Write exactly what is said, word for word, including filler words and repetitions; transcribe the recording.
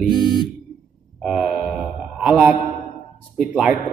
uh, alat speedlight.